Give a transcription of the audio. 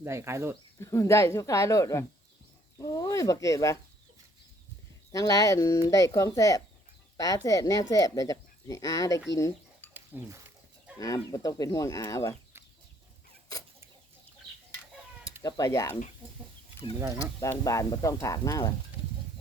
ได้ขายรถ ได้สุขายโลดว่ะ โอ้ยบักเกดว่ะ ทั้งหลายอันได้ของแซ่บ ปลาแซ่บแนวแซ่บเดี๋ยวจะให้อาได้กิน อาบ่ต้องเป็นห่วงอาว่ะ ก็ปลาอย่าง กินไม่ได้เนาะ บางบานบ่ต้องผากมากว่ะ